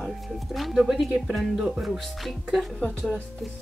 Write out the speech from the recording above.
Palpebra. Dopodiché prendo Rustic e faccio la stessa.